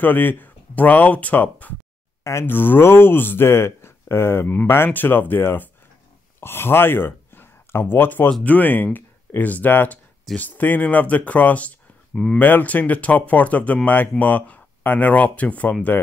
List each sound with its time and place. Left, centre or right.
0.0 s speech: left
12.4 s speech: left